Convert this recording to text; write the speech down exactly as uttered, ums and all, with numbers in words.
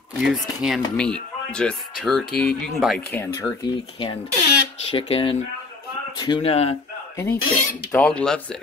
Use canned meat, just turkey. You can buy canned turkey, canned chicken, tuna, anything. Dog loves it.